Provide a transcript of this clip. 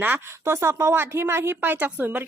นะ ตรวจสอบประวัติที่มาที่ไปจากศูนย์บริ